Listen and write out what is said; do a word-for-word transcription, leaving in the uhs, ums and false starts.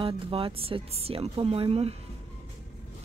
двадцать семь, по-моему.